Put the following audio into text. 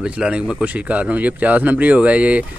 चलाने की मैं कोशिश कर रहा हूँ। ये 50 नंबर ही हो गया ये।